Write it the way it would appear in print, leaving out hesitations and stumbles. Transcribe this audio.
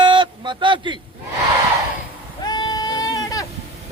माता की.